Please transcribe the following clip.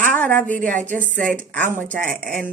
Other video, I just said how much I earn.